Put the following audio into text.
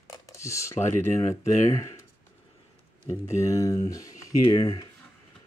Just slide it in right there. And then here,